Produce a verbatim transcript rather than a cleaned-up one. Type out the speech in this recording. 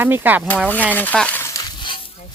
มีกาบหอยว่าไงนึงปะ